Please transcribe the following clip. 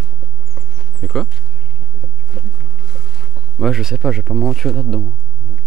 Mais quoi? Ouais, je sais pas, je vais pas m'aventurer là-dedans.